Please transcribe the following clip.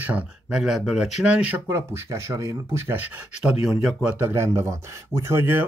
Meg lehet belőle csinálni, és akkor a Puskás stadion gyakorlatilag rendben van. Úgyhogy.